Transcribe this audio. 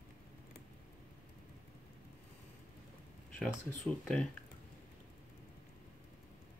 600.